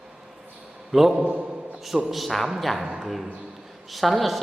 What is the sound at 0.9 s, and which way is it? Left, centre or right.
Speech, centre.